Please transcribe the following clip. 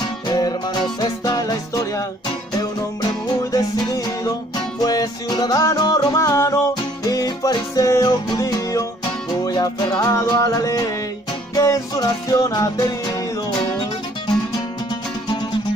Hermanos, esta es la historia de un hombre muy decidido. Fue ciudadano romano y fariseo judío, muy aferrado a la ley que en su nación ha tenido.